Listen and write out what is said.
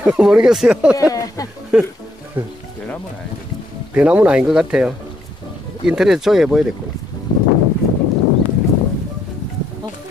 모르겠어요. 예. 대나무는 아니죠. 대나무는 아닌 것 같아요. 인터넷 조회해 봐야 됐구나.